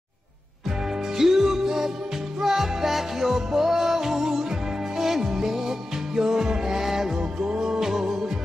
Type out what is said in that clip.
Cupid, draw back your bow and let your arrow go.